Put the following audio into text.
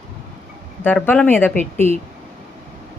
దర్భల మీద పెట్టి.